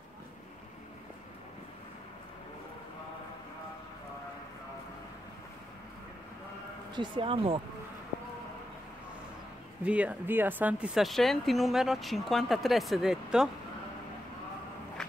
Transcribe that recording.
Ci siamo. Via Santi Saccenti numero 53, si è detto.